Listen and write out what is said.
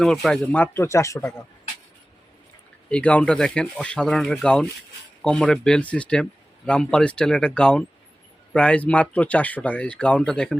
প্রাইসে মাত্র 400 টাকা। এই গাউনটা দেখেন, অসাধারণ একটা গাউন, কোমরে belt system, romper স্টাইলের একটা গাউন, প্রাইস মাত্র 400 টাকা। এই গাউনটা দেখেন।